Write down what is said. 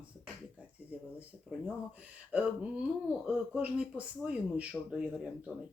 Маса публікацій з'явилася про нього. Ну, кожний по-своєму йшов до Ігоря Антоновича.